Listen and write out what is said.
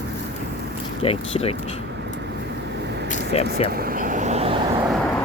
แกงขี้เหล็ก แซ่บๆ